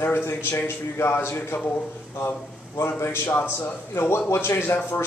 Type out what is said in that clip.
Everything changed for you guys. You had a couple run and bank shots. You know, what changed that first